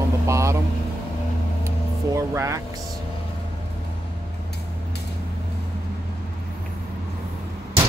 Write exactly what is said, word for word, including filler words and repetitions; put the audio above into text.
On the bottom, four racks.